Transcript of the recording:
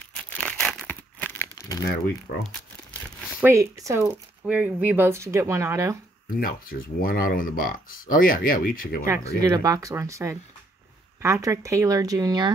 I'm mad weak, bro. Wait, so we both should get one auto? No, there's one auto in the box. Oh, yeah, we each should get one auto. Yeah, you did a box one instead. Patrick Taylor Jr.